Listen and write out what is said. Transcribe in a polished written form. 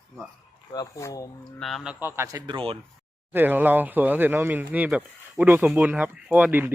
อุณหภูมิน้ำแล้วก็การใช้โดรน เกษตรของเราสวนเกษตรนวมินทร์นี่แบบอุดมสมบูรณ์ครับเพราะว่าดิน